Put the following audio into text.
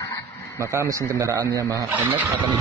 Maka mesin kendaraan Yamaha NMAX akan